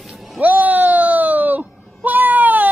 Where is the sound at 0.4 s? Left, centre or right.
Right.